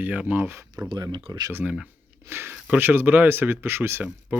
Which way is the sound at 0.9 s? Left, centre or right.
Right.